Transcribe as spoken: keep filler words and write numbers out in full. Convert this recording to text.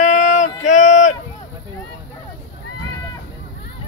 Down, cut.